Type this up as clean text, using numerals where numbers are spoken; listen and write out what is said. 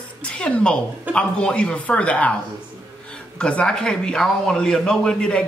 10 more. I'm going even further out. Because I can't be, I don't want to live nowhere near that.